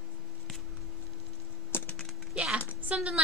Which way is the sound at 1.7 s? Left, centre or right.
Left.